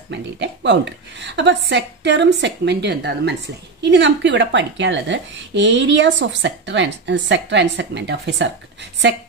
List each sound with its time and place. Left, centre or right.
0.1 s a woman's voice: right